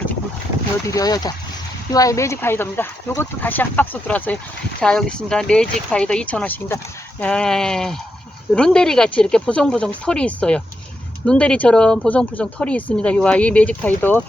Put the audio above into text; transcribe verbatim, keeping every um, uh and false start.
보여드려요. 자, 이 아이 매직 파이더입니다. 요것도 다시 한 박스 들어왔어요. 자, 여기 있습니다. 매직 파이더 이천 원씩입니다. 에, 룬데리 같이 이렇게 보송보송 털이 있어요. 룬데리처럼 보송보송 털이 있습니다. 이 아이 매직 파이더.